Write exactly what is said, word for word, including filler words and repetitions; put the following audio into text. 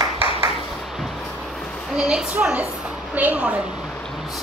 And the next one is clay modeling.